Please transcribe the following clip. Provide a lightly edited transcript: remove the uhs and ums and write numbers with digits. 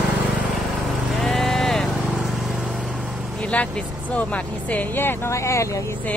Yeah. He like this so much. He say, yeah, no area. He say.